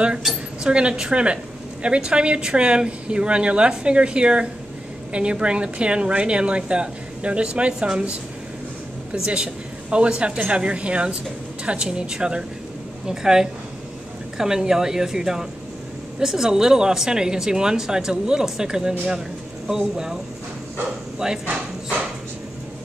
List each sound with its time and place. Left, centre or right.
0.7 s a woman's voice: centre
9.1 s a woman's voice: centre
21.2 s speech: centre